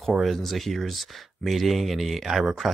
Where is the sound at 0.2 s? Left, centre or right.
Centre.